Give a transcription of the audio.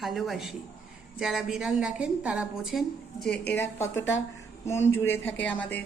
ভালোবাসি। যারা বিড়াল রাখেন তারা বোঝেন যে এরা কতটা মন জুড়ে থাকে আমাদের।